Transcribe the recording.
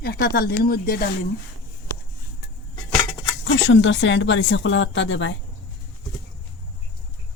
একটা তালির মধ্যে ডালিম। খুব সুন্দর সেন্ট বাড়িছে খোলা পাত্তা দেবাই।